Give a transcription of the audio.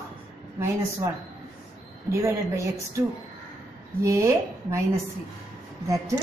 Minus 1 divided by x2 a minus 3. That.